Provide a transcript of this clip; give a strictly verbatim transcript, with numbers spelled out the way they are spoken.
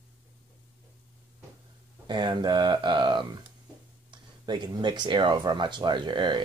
And uh, um, they can mix air over a much larger area.